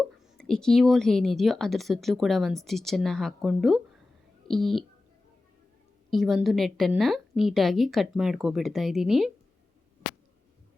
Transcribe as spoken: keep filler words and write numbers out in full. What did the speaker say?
ಈ key hole ಏನಿದೆಯೋ ಅದ್ರ ಸುತ್ತಲೂ ಕೂಡ ಒಂದು ಸ್ಟಿಚ್ಚನ್ನು ಹಾಕ್ಕೊಂಡು ಈ ಈ ಒಂದು ನೆಟ್ಟನ್ನು ನೀಟಾಗಿ ಕಟ್ ಮಾಡ್ಕೊಬಿಡ್ತಾ ಇದ್ದೀನಿ.